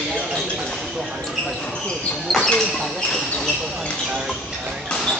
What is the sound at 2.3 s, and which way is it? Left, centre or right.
Speech, centre.